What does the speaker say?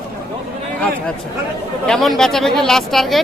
আচ্ছা আচ্ছা, কেমন বেচা বিক্রি লাস্ট টার্গেট?